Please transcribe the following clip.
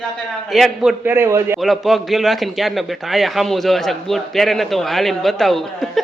એક બૂટ પહેરે હજી ઓલો પગ ઢીલ રાખીને ક્યાર બેઠો, આયા સામું જોવે છે, બૂટ પહેરે ને તો હું હાલીને બતાવું.